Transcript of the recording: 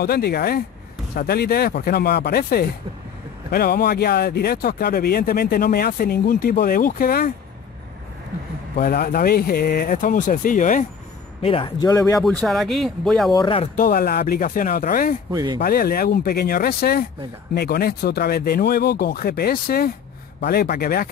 Auténtica, ¿eh? Satélites, ¿por qué no me aparece? Bueno, vamos aquí a directos, claro, evidentemente no me hace ningún tipo de búsqueda. Pues David, esto es muy sencillo, ¿eh? Mira, yo le voy a pulsar aquí, voy a borrar todas las aplicaciones otra vez. Muy bien. ¿Vale? Le hago un pequeño reset. Venga. Me conecto otra vez de nuevo con GPS, ¿vale? Para que veas.